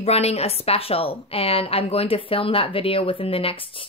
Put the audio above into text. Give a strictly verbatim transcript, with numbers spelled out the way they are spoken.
Running a special, and I'm going to film that video within the next